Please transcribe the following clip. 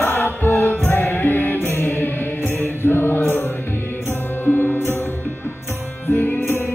पाप भरने झोली हो।